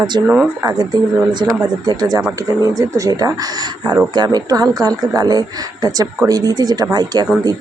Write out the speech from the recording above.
জন্য আগের দিন বলেছিলাম বাজার থেকে একটা জামা কিনে নিয়েছি, তো সেটা। আর ওকে আমি একটু হালকা হালকা গালে টাচ আপ করিয়ে দিয়েছি, যেটা ভাইকে এখন।